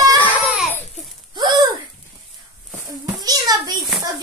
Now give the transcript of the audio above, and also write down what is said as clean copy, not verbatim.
Він.